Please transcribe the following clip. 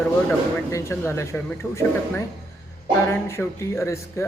सर्व डॉक्युमेंटेशन झाल्याशिवाय मी ठेवू शकत नाही, कारण शेवटी रिस्क.